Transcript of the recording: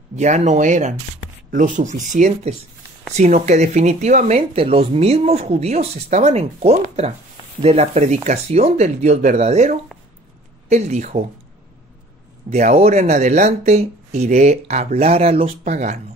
Ya no eran lo suficientes, sino que definitivamente los mismos judíos estaban en contra de la predicación del Dios verdadero. Él dijo: de ahora en adelante iré a hablar a los paganos.